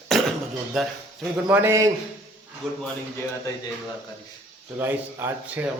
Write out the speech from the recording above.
જોરદાર. Good morning. Good morning, જય માતાજી, જય દ્વારકાધીશ. તો ગાઈસ, આજ છે.